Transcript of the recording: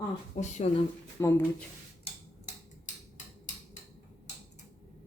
А, ось вона, мабуть.